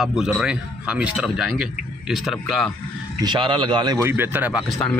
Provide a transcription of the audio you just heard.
आप गुजर रहे हैं, हम इस तरफ जाएंगे, इस तरफ का इशारा लगा लें वही बेहतर है पाकिस्तान में।